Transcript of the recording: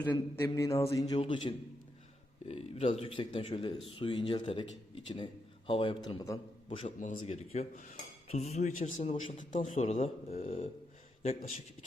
Demliğin ağzı ince olduğu için biraz yüksekten şöyle suyu incelterek içine hava yaptırmadan boşaltmanız gerekiyor. Tuzlu suyu içerisinde boşalttıktan sonra da yaklaşık